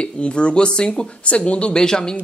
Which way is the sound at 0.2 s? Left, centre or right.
Left.